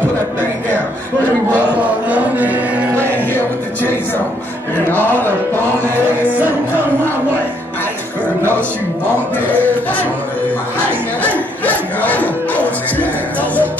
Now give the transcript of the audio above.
Put that thing down, let me rub all on it. Laying here with the J's on, and all up on it. So come my way, 'cause I know she want it. Hey, hey, hey, hey.